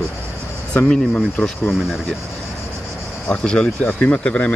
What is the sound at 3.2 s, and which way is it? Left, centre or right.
Speech, centre.